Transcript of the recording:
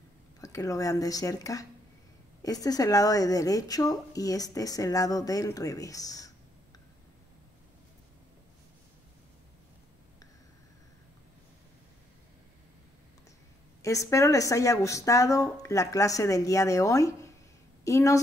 Para que lo vean de cerca. Este es el lado de derecho y este es el lado del revés. Espero les haya gustado la clase del día de hoy y nos